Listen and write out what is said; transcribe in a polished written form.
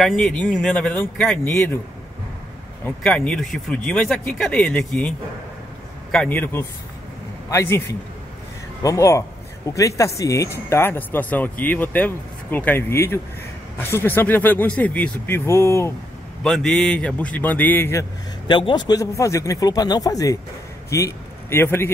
Carneirinho, né? Na verdade é um carneiro. É um carneiro chifrudinho, mas aqui, cadê ele aqui, hein? Carneiro com os... Mas enfim. Vamos, ó. O cliente tá ciente, tá? Da situação aqui. Vou até colocar em vídeo. A suspensão precisa fazer alguns serviços. Pivô, bandeja, bucha de bandeja. Tem algumas coisas para fazer. O cliente falou para não fazer. Que eu falei,